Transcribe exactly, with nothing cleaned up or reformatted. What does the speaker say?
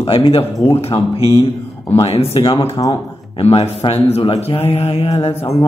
I made a whole campaign on my Instagram account, and my friends were like, yeah, yeah, yeah, let's, we